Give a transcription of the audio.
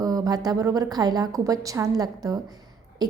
भाताबरोबर खायला खूपच छान लागतं. एक.